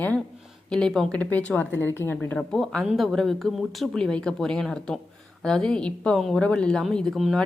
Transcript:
இல்லை இப்போ அவங்ககிட்ட பேச்சுவார்த்தையில் இருக்கீங்க அப்படின்றப்போ அந்த உறவுக்கு முற்றுப்புள்ளி வைக்க போகிறீங்கன்னு அர்த்தம். அதாவது இப்போ அவங்க உறவுகள் இல்லாமல் இதுக்கு முன்னாடி.